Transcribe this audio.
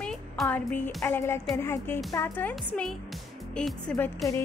और भी अलग अलग तरह के पैटर्न्स में एक से बढ़कर।